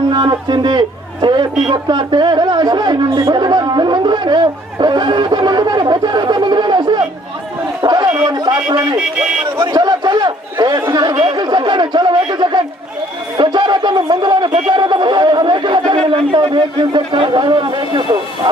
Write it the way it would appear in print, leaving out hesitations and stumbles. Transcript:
వచ్చింది. జేఏసీ కొట్లాడితే నుండి చలో చలో వెహికల్స్ ఎక్కండి, చలో వెహికల్స్ ఎక్కండి. ప్రచారథం ముందులోని ప్రచారథం వెహికల్స్.